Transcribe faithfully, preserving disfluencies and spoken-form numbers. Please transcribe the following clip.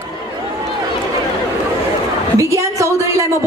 विज्ञान चौधरीलाई म।